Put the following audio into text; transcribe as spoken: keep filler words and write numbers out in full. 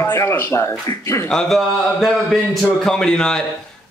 I've, uh, I've never been to a comedy night.